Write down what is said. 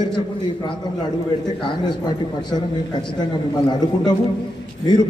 ఈ ప్రాంతంలో అడుగు పెడితే కాంగ్రెస్ పార్టీ పక్షాన మేము ఖచ్చితంగా మిమ్మల్ని అడ్డుకుంటాము. మీరు.